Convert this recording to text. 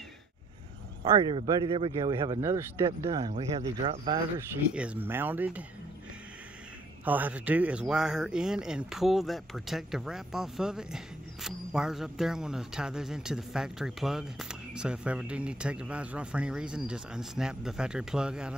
All right, everybody, there we go. We have another step done. We have the drop visor. She is mounted. All I have to do is wire her in and pull that protective wrap off of it. Wires up there, I'm going to tie those into the factory plug. So if I ever do need to take the visor off for any reason, just unsnap the factory plug out.